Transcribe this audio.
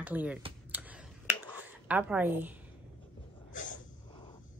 Cleared. I probably.